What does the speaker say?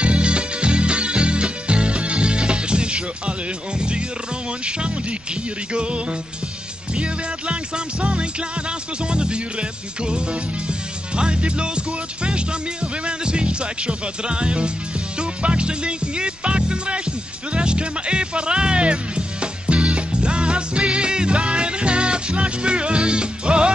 Es stehen schon alle um die rum und schauen die gierig an. Mir wird langsam sonnenklar, dass bloß einer die retten kann. Halt die bloß gut fest an mir, wir werden das Viechzeug schon vertreiben. Du packst den linken, ich pack den rechten, den Rest können wir eh verreiben. Lass mich dein Herzschlag spüren. Oh.